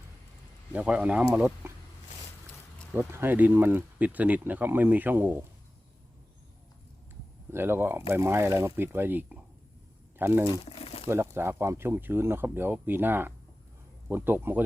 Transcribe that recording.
เดี๋ยวค่อยเอาน้ำมาลดให้ดินมันปิดสนิทนะครับ ไม่มีช่องโหว่ แล้วเราก็ใบไม้อะไรมาปิดไว้อีก ชั้นหนึ่งเพื่อรักษาความชุ่มชื้นนะครับ เดี๋ยวปีหน้า ฝนตกมันก็